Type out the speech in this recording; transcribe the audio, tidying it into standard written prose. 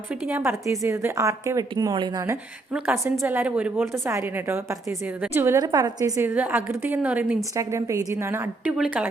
Outfit ഞാൻ purchase ചെയ്തത് RK wedding മോളിൽ നിന്നാണ്. നമ്മൾ കസിൻസ് എല്ലാവരും ഒരുപോലത്തെ സാരിയാണ് കേട്ടോ പർച്ചേസ് ചെയ്തത്. ജുവലറി പർച്ചേസ് ചെയ്തത് അകൃതി എന്ന് പറയുന്ന ഇൻസ്റ്റാഗ്രാം പേജിൽ നിന്നാണ്. അടിപൊളി.